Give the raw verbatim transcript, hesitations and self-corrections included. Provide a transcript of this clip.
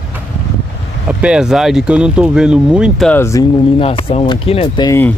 Apesar de que eu não tô vendo muitas iluminação aqui, né? Tem.